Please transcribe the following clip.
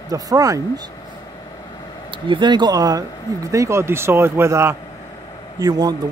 The frames, you've then got to decide whether you want the